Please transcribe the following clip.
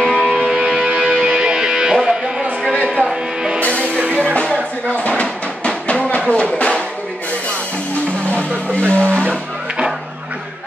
Ora abbiamo una scaletta praticamente piena di pezzi nostri, più una cover, indovinerete.